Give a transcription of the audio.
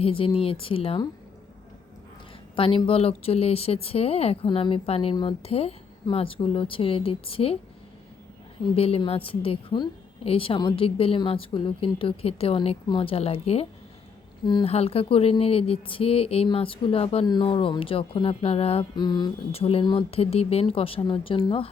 ভেজে নিয়েছিলাম। পানি বলক চলে এসেছে, এখন আমি পানির মধ্যে মাছগুলো ছেড়ে দিচ্ছি। বেলে মাছ দেখুন, এই সামুদ্রিক বেলে মাছগুলো কিন্তু খেতে অনেক মজা লাগে। হালকা করে নেড়ে দিচ্ছি। এই মাছগুলো আবার নরম, যখন আপনারা ঝোলের মধ্যে দিবেন কষানোর জন্য।